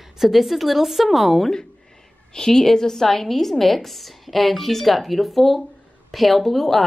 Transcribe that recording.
So this is little Simone. She is a Siamese mix, and she's got beautiful pale blue eyes.